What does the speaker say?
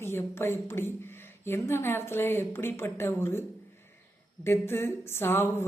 எப்போ எப்படி எந்த நேரத்தில் எப்படிப்பட்ட ஒரு டெத்து சாவு.